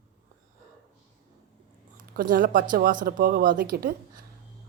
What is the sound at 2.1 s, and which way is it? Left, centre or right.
A woman's voice, right.